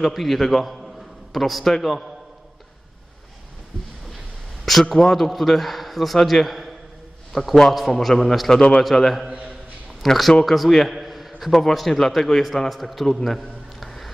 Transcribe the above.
Przegapili tego prostego przykładu, który w zasadzie tak łatwo możemy naśladować, ale jak się okazuje, chyba właśnie dlatego jest dla nas tak trudny.